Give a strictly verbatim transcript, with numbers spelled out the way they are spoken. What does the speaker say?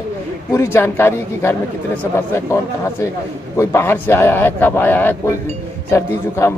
पूरी जानकारी कि घर में कितने सदस्य हैं, कौन कहाँ से, कोई बाहर से आया है, कब आया है, कोई सर्दी जुकाम।